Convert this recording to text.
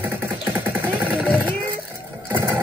Okay, you go here.